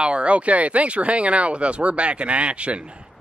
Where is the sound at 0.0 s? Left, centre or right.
Right.